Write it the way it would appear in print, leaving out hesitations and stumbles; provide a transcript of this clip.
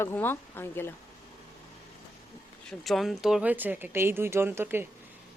ঘুমাও, আমি গেলাম। সব যন্তর হয়েছে এক একটা, এই দুই যন্ত্রকে।